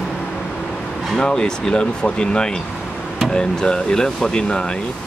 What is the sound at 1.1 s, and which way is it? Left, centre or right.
Speech, centre.